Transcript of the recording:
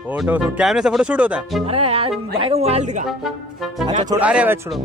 Photo shoot कैमरे से photo shoot होता है? अरे यार भाई का मोबाइल दिखा। अच्छा छोड़, अरे भाई छोड़ो।